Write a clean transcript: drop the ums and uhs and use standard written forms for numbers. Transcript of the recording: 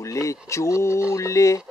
Chule, chule.